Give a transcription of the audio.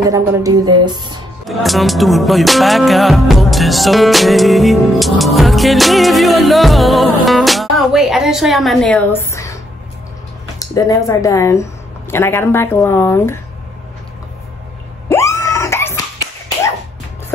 Then I'm gonna do this. Come through and blow your back out. I hope that's okay. I can't leave you alone. Oh wait, I didn't show y'all my nails. The nails are done, and I got them back long.